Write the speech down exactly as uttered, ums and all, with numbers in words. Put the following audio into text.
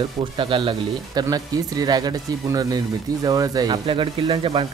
Post टाकायला लागले तर नक्की श्री रायगडाची पुनर्निर्मिती जवळच आहे. आपल्या गड किल्ल्यांच्या बांधकाम.